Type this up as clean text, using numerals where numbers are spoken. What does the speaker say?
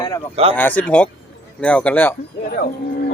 56 แล้วกันแล้ว